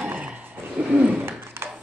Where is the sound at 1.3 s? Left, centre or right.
Right.